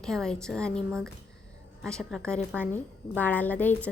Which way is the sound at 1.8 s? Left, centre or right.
Centre.